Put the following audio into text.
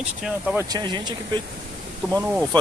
Tinha gente aqui tomando,